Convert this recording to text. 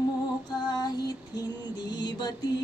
Mo kahit hindi batid.